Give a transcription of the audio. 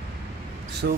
So